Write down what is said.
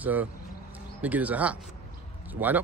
So Naginas are hot. So why not